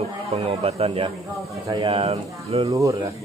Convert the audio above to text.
Pengobatan ya, kepercayaan leluhur ya.